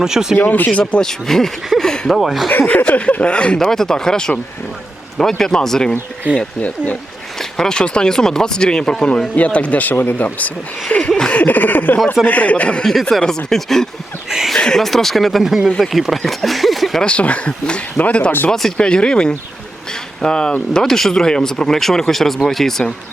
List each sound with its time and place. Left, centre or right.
0.0 s speech: centre
0.3 s speech: left
1.0 s speech: centre
2.5 s speech: left
3.6 s speech: centre
6.3 s speech: right
6.6 s speech: left
7.5 s speech: centre; by 10.5 s left
10.9 s a sound: left
12.2 s speech: left
12.8 s speech: centre
14.3 s a sound: centre
14.5 s speech: centre
17.0 s speech: centre